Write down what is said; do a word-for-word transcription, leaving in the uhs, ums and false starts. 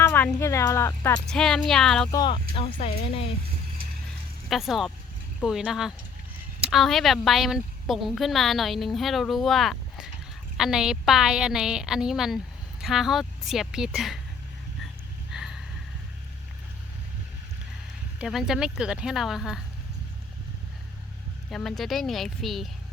วันที่แล้วเราตัดแช่น้ำยาแล้วก็เอาใส่ไว้ใน กระสอบปุ๋ยนะคะ เอาให้แบบใบมันป่งขึ้นมาหน่อยหนึ่งให้เรารู้ว่า อันไหนปลายอันไหนอันนี้มันหาเขาเสียบผิด เดี๋ยวมันจะไม่เกิดให้เรานะคะ เดี๋ยวมันจะได้เหนื่อยฟรี